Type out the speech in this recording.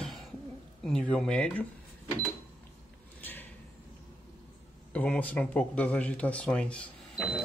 Nível médio. Eu vou mostrar um pouco das agitações.